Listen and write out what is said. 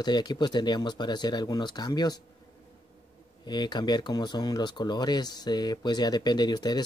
De aquí pues tendríamos para hacer algunos cambios, cambiar cómo son los colores, pues ya depende de ustedes.